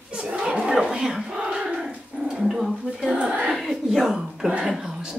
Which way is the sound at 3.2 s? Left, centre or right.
Right.